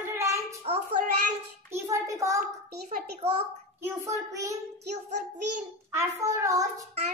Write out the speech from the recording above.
Orange. O for orange. P for peacock. P for peacock. Q for queen. Q for queen. R for rose. R.